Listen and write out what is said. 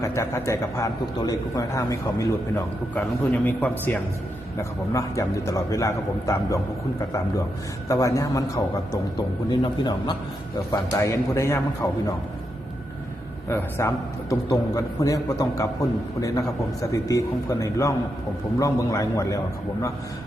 กระจัดกระจายกับพานทุกตัวเลขทุกแนวทางไม่เขาไม่หลุดพี่น้องทุกการลงทุนยังมีความเสี่ยงนะครับผมเนาะย้ำอยู่ตลอดเวลาครับผมตามดวงของคุณก็ตามดวง แต่ว่าย่ามันเข่ากับตรงตรงๆคุณนี่เนาะพี่น้องเนาะเออฝ่านตายเห็นผู้ได้ย่ามันเข่าพี่น้อง เออสามตรงๆกันผู้นี้ก็ต้องกลับพ้นผู้นี้นะครับผมสถิติของเพิ่นในร่องผมร่องเบื้องหลายงวดแล้วครับผมเนาะ